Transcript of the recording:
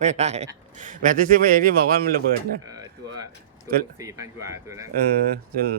ไม่ได้ แบตที่ซื้อมาเองที่บอกว่ามันระเบิดนะ เออตัว 4,000 กว่าตัวนั้น เออจน